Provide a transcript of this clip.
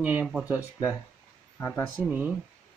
Yang pojok sebelah atas ini.